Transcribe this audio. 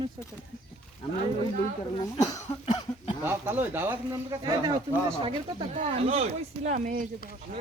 তুমি শাকের কথা কও, আমি কইছিলাম এই যে।